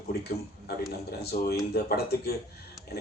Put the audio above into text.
பிடிக்கும் அப்படின்னு நம்புகிறேன். ஸோ இந்த படத்துக்கு எனக்கு.